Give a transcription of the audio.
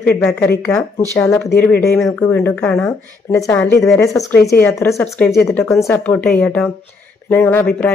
Feedback അറിയിക്കുക. ഇൻഷാ അല്ലാഹ് പുതിയൊരു വീഡിയോയും നമുക്ക് വീണ്ടും കാണാം. പിന്നെ ചാനൽ ഇതുവരെ സബ്സ്ക്രൈബ് ചെയ്യാത്തവർ സബ്സ്ക്രൈബ് ചെയ്തിട്ടൊക്കെ ഒന്ന് സപ്പോർട്ട് ചെയ്യുക കേട്ടോ. പിന്നെ നിങ്ങളെ അഭിപ്രായം.